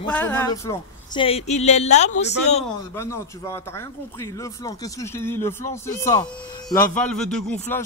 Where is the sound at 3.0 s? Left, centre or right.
Centre.